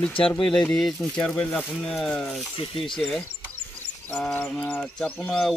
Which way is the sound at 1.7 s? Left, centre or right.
Centre.